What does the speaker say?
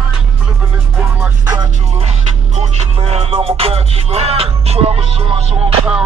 Flipping this work like spatulas. Gucci man, I'm a bachelor. 12 so I'm.